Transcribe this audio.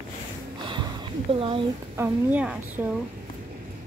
But like, yeah, so.